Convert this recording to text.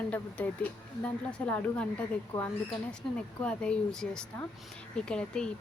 బుద్ధి అవుతుంది. దాంట్లో అసలు అడుగు అంటది ఎక్కువ, అందుకనేసి నేను ఎక్కువ అదే యూజ్ చేస్తాను. ఇక్కడైతే ఈ.